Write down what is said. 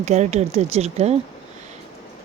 Carrot எடுத்து வச்சுருக்கேன்.